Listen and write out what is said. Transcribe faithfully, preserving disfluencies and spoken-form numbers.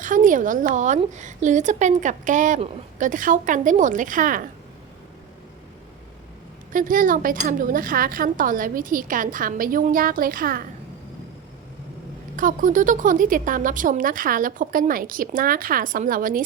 ข้าวเหนียวร้อนๆ หรือจะเป็นกับแก้มก็จะเข้ากันได้หมดเลยค่ะ เพื่อนๆลองไปทำดูนะคะ ขั้นตอนและวิธีการทำไม่ยุ่งยากเลยค่ะ ขอบคุณทุกๆคนที่ติดตามรับชมนะคะ แล้วพบกันใหม่คลิปหน้าค่ะสำหรับวันนี้